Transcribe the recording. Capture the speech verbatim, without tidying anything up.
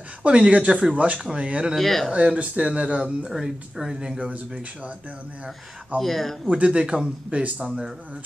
Well, I mean, you got Geoffrey Rush coming in, and then Yeah. I understand that um, Ernie Ernie Dingo is a big shot down there. Um, Yeah. What did they come based on their uh,